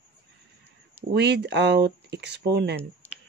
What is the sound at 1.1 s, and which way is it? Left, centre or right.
Speech, right.